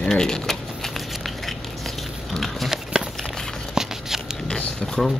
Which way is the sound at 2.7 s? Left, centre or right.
Centre.